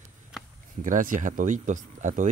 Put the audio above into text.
Gracias a toditos, a toditos.